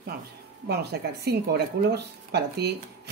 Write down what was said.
Vamos a sacar 5 oráculos para ti.